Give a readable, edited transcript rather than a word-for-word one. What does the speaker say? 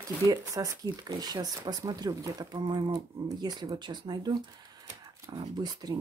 Тебе со скидкой. Сейчас посмотрю где-то, по-моему, если вот сейчас найду быстренько.